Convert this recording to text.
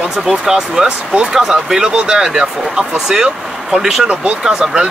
Sponsor both cars to us. Both cars are available there and they are up for sale. Condition of both cars are relatively